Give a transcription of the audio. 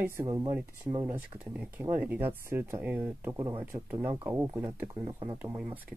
イスが生まれてしまうらしくてね、怪我で離脱するというところがちょっとなんか多くなってくるのかなと思いますけど。